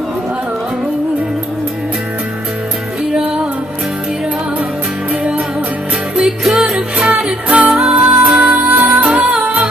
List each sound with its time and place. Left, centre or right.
6.2 s music: centre
7.4 s music: right
8.6 s music: right